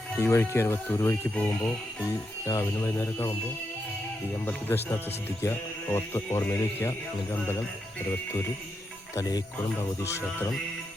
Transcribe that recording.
ഈ വഴിക്ക് എരവത്തൂർ വഴിക്ക് പോകുമ്പോൾ ഈ രാവിലെ വൈകുന്നേരമൊക്കെ ആകുമ്പോൾ ഈ അമ്പലത്തിൽ ദർശനത്തെ ശ്രദ്ധിക്കുക, ഓർമ്മയിൽ വയ്ക്കുക. ഇങ്ങനെ അമ്പലം എരവത്തൂർ തലയിക്കുളം ഭഗവതി ക്ഷേത്രം.